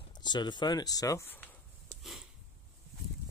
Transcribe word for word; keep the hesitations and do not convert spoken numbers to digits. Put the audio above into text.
So the phone itself,